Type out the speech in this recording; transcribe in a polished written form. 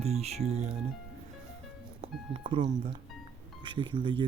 Değişiyor yani. Google Chrome'da bu şekilde.